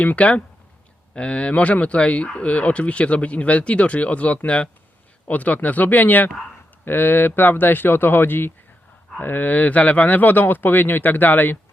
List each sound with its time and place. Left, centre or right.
0.0 s speech: left